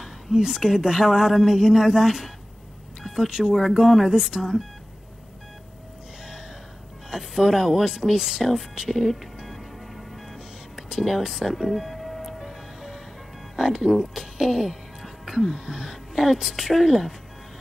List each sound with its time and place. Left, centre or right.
0.4 s speech: centre
3.6 s speech: centre
7.1 s speech: centre
9.5 s music: centre
10.8 s speech: centre
11.5 s music: centre
13.9 s a woman's voice: right
14.2 s speech: centre